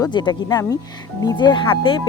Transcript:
যেটা কিনা আমি নিজে হাতে।